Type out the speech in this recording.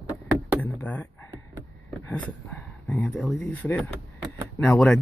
Then the back. That's it. And you have the LEDs for there. Now what I